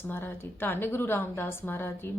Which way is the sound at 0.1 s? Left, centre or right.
Left.